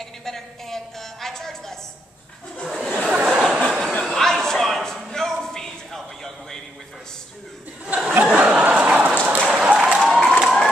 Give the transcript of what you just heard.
I can do better, and I charge less. I charge no fee to help a young lady with her stew.